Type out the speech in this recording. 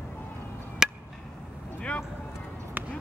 Nope.